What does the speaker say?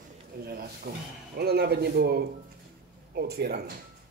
Żelazko. Ono nawet nie było otwierane.